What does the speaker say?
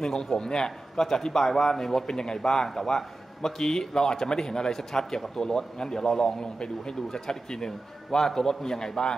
หนึ่งของผมเนี่ยก็จะอธิบายว่าในรถเป็นยังไงบ้าง แต่ว่าเมื่อกี้เราอาจจะไม่ได้เห็นอะไรชัดๆเกี่ยวกับตัวรถ งั้นเดี๋ยวเราลองลงไปดูให้ดูชัดๆอีกทีหนึ่งว่าตัวรถมียังไงบ้าง